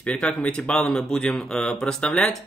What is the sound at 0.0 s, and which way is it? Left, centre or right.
Speech, left.